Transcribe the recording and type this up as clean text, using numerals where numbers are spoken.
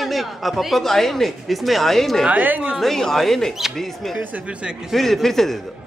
नहीं, आप पापा को आए नहीं, इसमें आए नहीं, नहीं आए नहीं इसमें। फिर से दे दो।